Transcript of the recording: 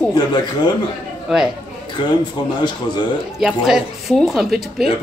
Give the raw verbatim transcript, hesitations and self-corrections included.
Il y a de la crème, Ouais. crème, fromage, crozet. Et après, four un petit peu.